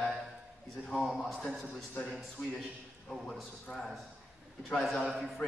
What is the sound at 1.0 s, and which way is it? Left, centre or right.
Speech, centre.